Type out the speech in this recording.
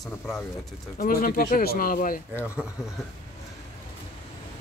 Sam napravio, eto, to je A možda nam pokažeš malo bolje? Evo.